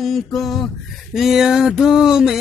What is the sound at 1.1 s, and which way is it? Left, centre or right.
Mantra, centre.